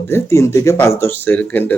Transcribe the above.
3 থেকে 5-10 সেকেন্ডের।